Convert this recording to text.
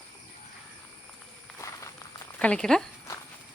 കളിക്കടാ.